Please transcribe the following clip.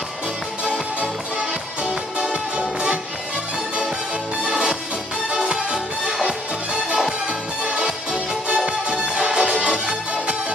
(no speech)